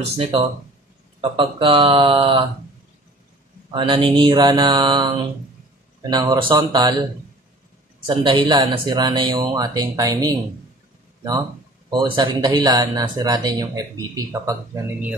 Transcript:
Nito kapag naninira ng horizontal, isang dahilan nasira na yung ating timing, no? O isa ring dahilan na sira din yung FBT kapag naninira.